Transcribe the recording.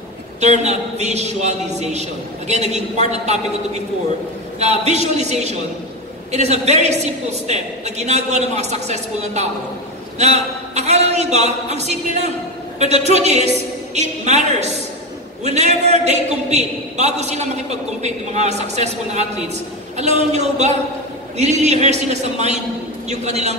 Term na visualization. Again, naging part ng topic ko to before, na visualization, it is a very simple step na ginagawa ng mga successful na tao na akala ng iba, ang simple lang. But the truth is, it matters. Whenever they compete, bago sila makipag-compete ng mga successful na athletes, alam niyo ba, nire-rehearse sila sa mind yung kanilang